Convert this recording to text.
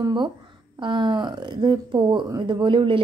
ഇത് ഇതുപോലെ ഉള്ളിൽ.